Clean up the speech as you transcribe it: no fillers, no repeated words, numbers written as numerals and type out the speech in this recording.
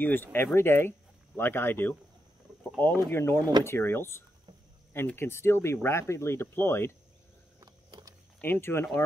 Used every day, like I do, for all of your normal materials, and can still be rapidly deployed into an